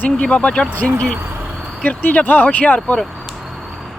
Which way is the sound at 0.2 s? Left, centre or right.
Left.